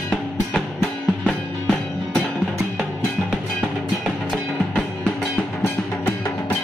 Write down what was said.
(no speech)